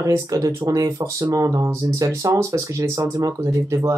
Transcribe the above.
Risque de tourner forcément dans un seul sens parce que j'ai le sentiment que vous allez devoir